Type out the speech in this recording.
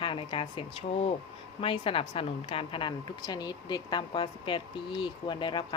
ทางในการเสี่ยงโชค ไม่สนับสนุนการพนันทุกชนิด เด็กต่ำกว่า 18 ปี ควรได้รับค